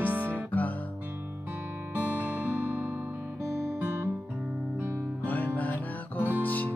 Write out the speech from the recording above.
있을까? 얼마나 거친.